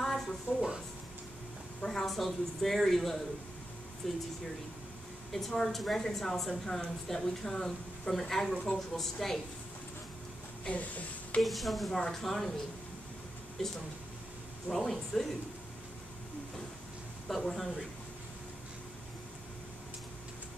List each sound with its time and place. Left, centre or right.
0.0 s a sound: centre
1.9 s a woman's voice: centre
5.3 s a woman's voice: centre
10.7 s a sound: left
11.4 s a woman's voice: centre
14.7 s a woman's voice: centre
17.5 s a woman's voice: centre